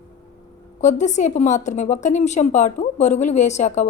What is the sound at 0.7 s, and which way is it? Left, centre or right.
Speech, left.